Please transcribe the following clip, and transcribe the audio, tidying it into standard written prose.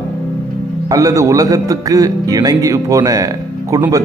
அல்லது உலகத்துக்கு இணங்கி போன குடும்ப